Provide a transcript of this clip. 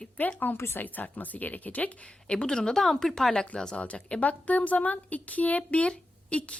Ve ampul sayısı artması gerekecek. Bu durumda da ampul parlaklığı azalacak. Baktığım zaman 2'ye 1, 2.